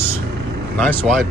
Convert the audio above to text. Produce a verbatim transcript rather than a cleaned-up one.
Nice wide.